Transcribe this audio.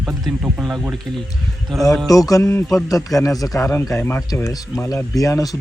पद्धतीने टोकन लागवड केली तर टोकन पद्धत करण्याचं कारण काय, मागच्या वेळेस मला बियाणं सुद्धा.